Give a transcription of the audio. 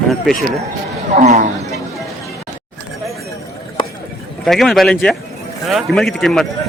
Special आहे. काय किंमत बैलांची आहे? किंमत किती किंमत?